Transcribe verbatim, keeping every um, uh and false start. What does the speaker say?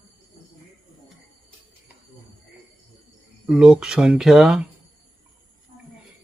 লোক সংখ্যা।